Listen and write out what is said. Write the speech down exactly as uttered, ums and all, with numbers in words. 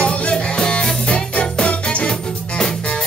Thank you for the truth.